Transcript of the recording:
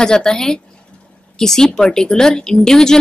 जाता है किसी पर्टिकुलर इंडिविजुअल।